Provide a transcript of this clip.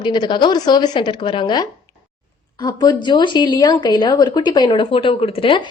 அப்படின்றதுக்காக ஒரு சர்வீஸ் சென்டருக்கு வராங்க. அப்போ ஜோஷி லியாங் கையில ஒரு குட்டி பையனோட போட்டோவை கொடுத்துட்டு,